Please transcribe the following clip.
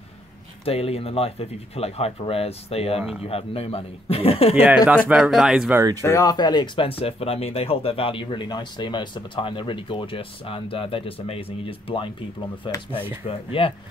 Daily in the life of if you collect hyper rares, they mean you have no money. Yeah, that is very true. They are fairly expensive, but I mean, they hold their value really nicely most of the time. They're really gorgeous, and they're just amazing. You just blind people on the first page. But yeah.